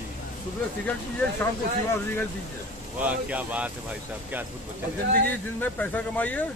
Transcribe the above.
सुबह सिगरेट पीजिए, शाम को शिवास रीगल पीजिए। वाह क्या बात है भाई साहब, क्या अद्भुत वचन। और जिंदगी दिन में पैसा कमाइए।